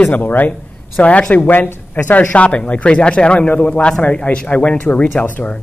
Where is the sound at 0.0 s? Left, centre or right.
Left.